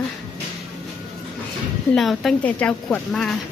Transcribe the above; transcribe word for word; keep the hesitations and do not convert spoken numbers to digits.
เราตั้งใจจะเอาขวดมา